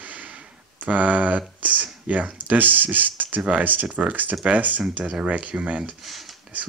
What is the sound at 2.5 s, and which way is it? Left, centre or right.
Speech, right.